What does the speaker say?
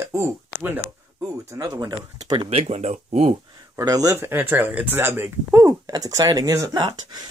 Ooh, it's a window. Ooh, it's another window. It's a pretty big window. Ooh, where do I live? In a trailer. It's that big. Woo, that's exciting, is it not?